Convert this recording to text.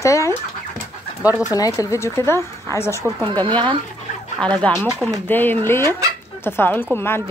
بتاعي. برضو في نهاية الفيديو كده عايزة أشكركم جميعا على دعمكم الدايم ليا، تفاعلكم مع.